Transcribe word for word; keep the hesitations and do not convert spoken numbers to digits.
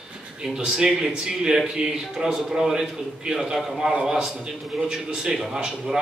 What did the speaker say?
In dosegli cilje, ki jih pravzaprav redko katera taka mala vas na tem področju dosega. Naša dvorana.